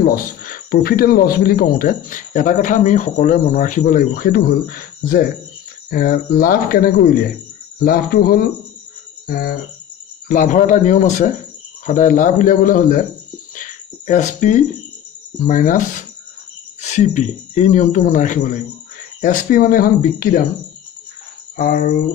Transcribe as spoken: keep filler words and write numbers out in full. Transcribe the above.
Loss, profit and loss বুলি কওঁতে এটা কথা আমি সকলোৱে মনত ৰাখিব লাগিব, সেইটো হ'ল যে লাভ কেনেকৈ উলিয়ায়। লাভটো হ'ল, লাভৰ এটা নিয়ম আছে। সদায় লাভ উলিয়াবলৈ হ'লে S P minus C P, এই নিয়মটো মনত ৰাখিব লাগিব। এছ পি মানে হ'ল বিক্ৰী দাম আৰু।